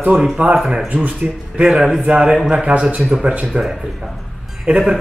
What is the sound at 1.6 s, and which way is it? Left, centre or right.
A man's voice, centre.